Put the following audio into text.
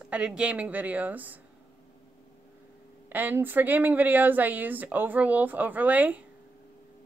I did gaming videos. And for gaming videos, I used Overwolf Overlay.